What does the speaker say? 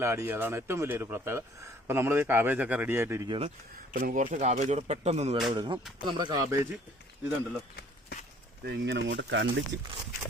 Add ചെയ്യുക. അതാണ് ഏറ്റവും വലിയൊരു പ്രത്യേകത. അപ്പോൾ നമ്മളിത് കാബേജൊക്കെ റെഡി ആയിട്ടിരിക്കുകയാണ്. അപ്പോൾ നമുക്ക് കുറച്ച് കാബേജോടെ പെട്ടെന്നൊന്ന് വിളവെടുക്കണം. നമ്മുടെ കാബേജ് ഇതുണ്ടല്ലോ, ഇത് ഇങ്ങനെ അങ്ങോട്ട് കണ്ടിച്ച്.